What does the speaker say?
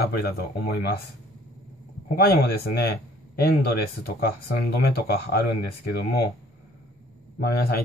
アプリだと思います。他にもですね、エンドレスとか寸止めとかあるんですけども、まあ皆さん。